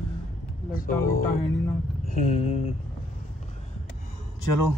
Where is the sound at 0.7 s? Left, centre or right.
Left.